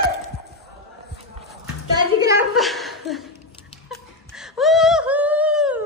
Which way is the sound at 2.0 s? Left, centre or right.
Centre.